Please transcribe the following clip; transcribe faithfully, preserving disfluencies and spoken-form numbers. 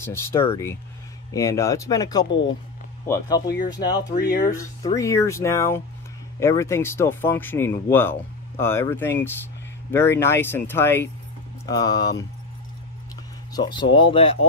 And sturdy. And uh, it's been a couple, what, a couple years now? Three, years? Three years. Three years now. Everything's still functioning well. Uh, everything's very nice and tight. Um, so, so all that, all